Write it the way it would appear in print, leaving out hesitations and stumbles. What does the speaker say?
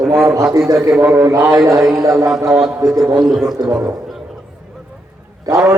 তোমার ভাতিজাকে বলো লা ইলাহা ইল্লাল্লাহ দাওয়াত দিতে বন্ধ করতে বলো, কারণ।